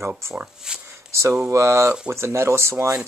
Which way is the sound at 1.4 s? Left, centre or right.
Right.